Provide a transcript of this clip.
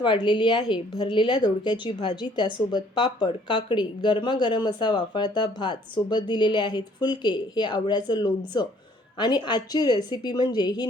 वाढलेली आहे भरलेल्या दोडक्याची भाजी, त्यासोबत पापड, काकडी, गरमागरम असा वाफाळता भात, सोबत दिलेले आहेत फुलके, हे आवळ्याचं लोणचं. आणि आजची रेसिपी म्हणजे ही.